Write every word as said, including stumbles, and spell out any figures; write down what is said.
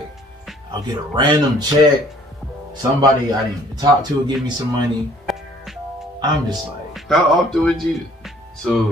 I'll get a random check. Somebody I didn't even talk to would give me some money. I'm just like, How often would you? So.